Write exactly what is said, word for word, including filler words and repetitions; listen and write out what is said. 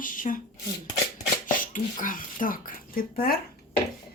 Ще штука. Так, тепер.